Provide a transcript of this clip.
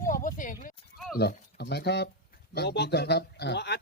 เหรอเอาไหมครับบางทีต่อครับ หัวอัด